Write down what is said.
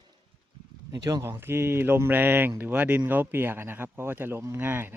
ในช่วงของที่ลมแรงหรือว่าดินเขาเปียกนะครับก็จะล้มง่ายนะ